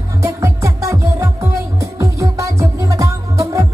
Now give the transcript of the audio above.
ទាំងក្មេងចាស់តើយើងរំពួយយូរយូរបានជួបគ្នាម្ដងកុំរំ។